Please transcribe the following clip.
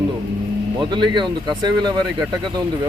ಮೊದಲಿಗೆ ಒಂದು ಕಸ ವಿಲೇವಾರಿ ಘಟಕದ ಒಂದು.